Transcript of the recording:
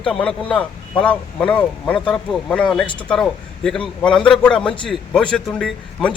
మనకున్న మన తరపు మన నెక్స్ట్ తరం ఇక వాళ్ళందరికీ కూడా మంచి భవిష్యత్తు ఉండి మంచి.